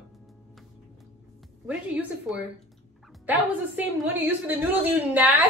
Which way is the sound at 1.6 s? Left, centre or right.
Centre.